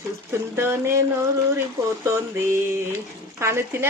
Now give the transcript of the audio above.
చూస్తుంటేనే నోరూరిపోతుంది, కానీ తినే.